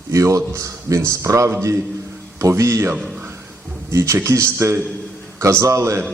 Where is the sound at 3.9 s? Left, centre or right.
Right.